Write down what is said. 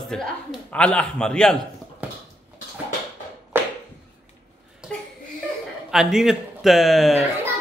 على الأحمر. على الأحمر، يلا. قنينة.